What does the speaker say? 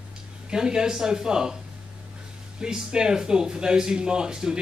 Can only go so far. Please spare a thought for those who marched or